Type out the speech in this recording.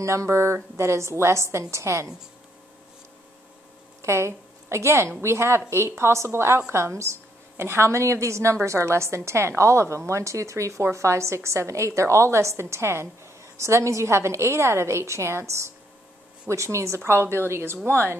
Number that is less than 10. Okay? Again, we have 8 possible outcomes, and how many of these numbers are less than 10? All of them. 1, 2, 3, 4, 5, 6, 7, 8. They're all less than 10. So that means you have an 8 out of 8 chance, which means the probability is 1.